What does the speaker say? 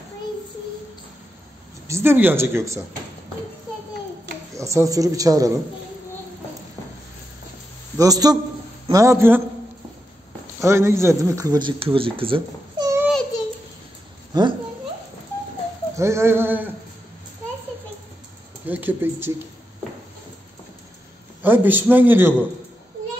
Biz de mi gelecek yoksa? Asansörü bir çağıralım. Dostum ne yapıyorsun? Ay ne güzel değil mi? Kıvırcık kıvırcık kızım. Ha? Ay ay ay. Gel köpekçik. Ay peşimden geliyor bu.